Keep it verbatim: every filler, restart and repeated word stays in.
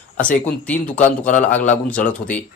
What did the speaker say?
असे एकूण तीन दुकान दुकानाला आग लागून जळत होते.